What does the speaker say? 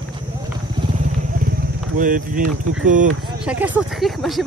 Ouais, Vivien Coco. Chacun son truc, moi j'ai